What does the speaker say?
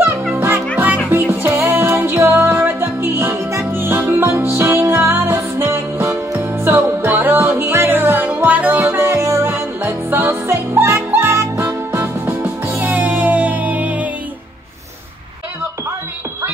Quack, quack. Pretend you're a ducky, munching on a snack. So waddle here and waddle there, and let's all say quack, quack. Yay!